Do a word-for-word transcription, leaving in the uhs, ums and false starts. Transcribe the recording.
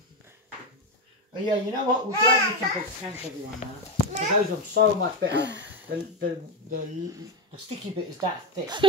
Oh, yeah, you know what? We're glad we can thank everyone now. Those are so much better. The, the, the, the sticky bit is that thick.